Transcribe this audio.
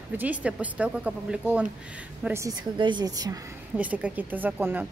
В действие после того, как опубликован в российской газете, если какие-то законы.